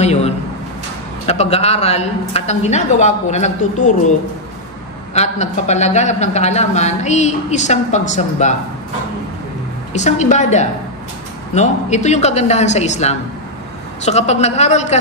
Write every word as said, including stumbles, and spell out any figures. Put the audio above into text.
Ngayon, na pag-aaral at ang ginagawa ko na nagtuturo at nagpapalaganap ng kaalaman ay isang pagsamba. Isang ibada. No? Ito yung kagandahan sa Islam. So kapag nag-aral ka